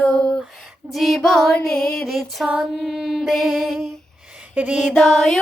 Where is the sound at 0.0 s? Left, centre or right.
Left.